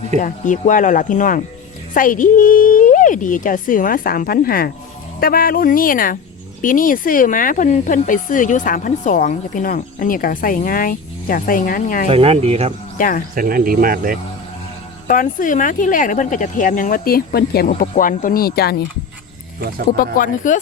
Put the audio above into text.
จ้ะปีกว่าแล้วล่ะพี่น้องใส่ดีดีจ้ะซื้อมา3,500แต่ว่ารุ่นนี้นะปีนี้ซื้อมาเพิ่นไปซื้ออยู่3,200จ้ะพี่น้อง อันนี้ก็ใส่ง่ายจ้ะใส่งานง่าย ใส่งานดีครับ จ้ะ ใส่งานดีมากเลย ตอนซื้อมาที่แรกเนี่ยเพิ่นก็จะแถมหยังว่าติเพิ่นแถมอุปกรณ์ตัวนี้จ้านี่ อุปกรณ์ก็คือ